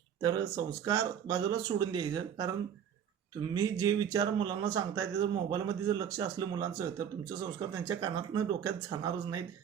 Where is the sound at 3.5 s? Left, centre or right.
Centre.